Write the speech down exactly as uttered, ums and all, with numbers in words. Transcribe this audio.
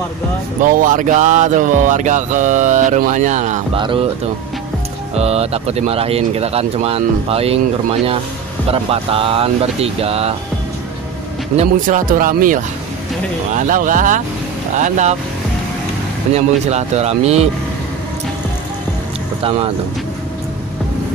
Bawa warga tuh, bawa warga ke rumahnya. Nah, baru tuh e, takut dimarahin. Kita kan cuman paling ke rumahnya berempatan, bertiga, menyambung silaturahmi lah. Mantap kan? Mantap. Menyambung silaturahmi pertama tuh.